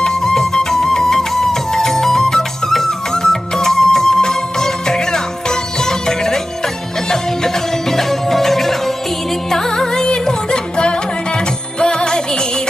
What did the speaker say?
திருத்தாயின் முகம் காண வாரீர்.